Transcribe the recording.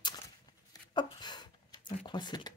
Hop, la croix, c'est